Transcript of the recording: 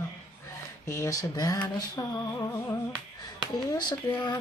He's a dinosaur. He's a dinosaur.